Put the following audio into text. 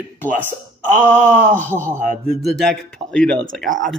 Bless. Oh, the deck, you know, it's like,